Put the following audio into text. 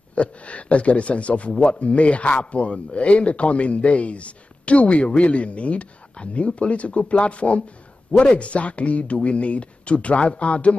Let's get a sense of what may happen in the coming days. Do we really need a new political platform? What exactly do we need to drive our democracy?